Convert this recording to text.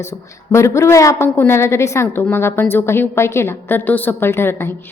असो, भरपूर वेळा आपण कुणाला तरी सांगतो, मग आपण जो काही उपाय केला तर तो सफल ठरत नाही.